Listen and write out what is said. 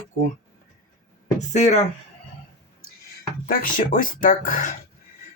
Сира. Так що ось так.